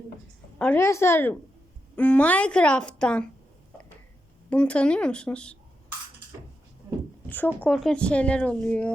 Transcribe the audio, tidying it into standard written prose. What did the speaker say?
Arkadaşlar, Minecraft'tan. Bunu tanıyor musunuz? Çok korkunç şeyler oluyor.